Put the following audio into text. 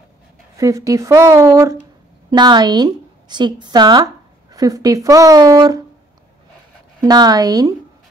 54. 9 6 are 54. 9.